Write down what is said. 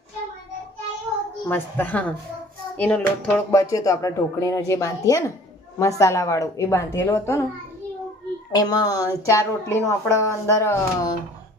મસ્ત. હા, એનો લોટ થોડોક બચ્યો તો આપણે ઢોકળીનો જે બાંધીએ ને મસાલાવાળો, એ બાંધેલો હતો ને, એમાં ચાર રોટલીનો આપણે અંદર.